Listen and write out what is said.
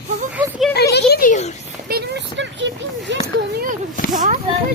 Hava buz gibi. Öyle gidiyoruz. Benim üstüm ipince donuyorum şu an.